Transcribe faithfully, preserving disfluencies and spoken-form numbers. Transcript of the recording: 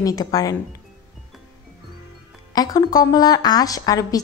নিতে পারেন। এখন কমলার আঁশ আর বীজ।